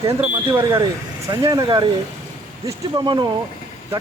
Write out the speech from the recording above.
కేంద్ర మంత్రివారి గారి సంజయ్ గారి దిష్టి బొమ్మను.